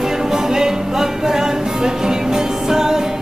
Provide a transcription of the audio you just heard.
Um momento a parar, refletir e pensar.